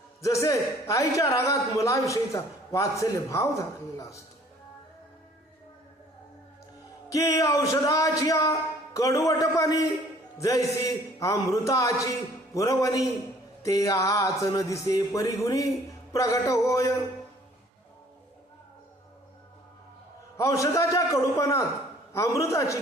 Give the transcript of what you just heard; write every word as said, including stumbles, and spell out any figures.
जसे आईच्या रागात मुलाविषयीचा वात्सल्य भाव झाकलेला असतो. की औषधाची या कडुवटपणी जैसी अमृताची पुरवणी, ते आच न दिसे परिगुणी प्रगट होय. औषधाच्या कडूपणात अमृताची.